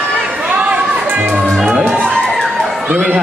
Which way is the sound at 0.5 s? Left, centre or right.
Right.